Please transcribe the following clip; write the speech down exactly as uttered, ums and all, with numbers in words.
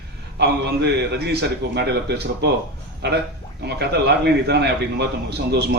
அவங்க வந்து ரஜினி சார் இப்போ மேடையில் பேசுகிறப்போ, அட நம்ம கதை லாக்லைன் இதானே அப்படின்னு மாதிரி நமக்கு சந்தோஷமா.